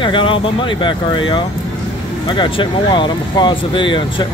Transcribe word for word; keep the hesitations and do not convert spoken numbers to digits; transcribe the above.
I got all my money back already, y'all. I gotta check my wallet. I'm gonna pause the video and check.